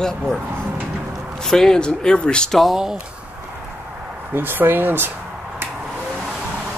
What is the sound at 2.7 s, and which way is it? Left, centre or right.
Speech, centre.